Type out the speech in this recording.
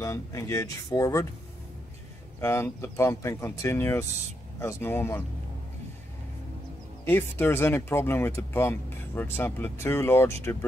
Then engage forward and the pumping continues as normal. If there's any problem with the pump, for example a too large debris.